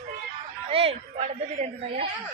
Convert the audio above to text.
ఏ వాళ్ళిద్దరు చూడండి భయ్యా.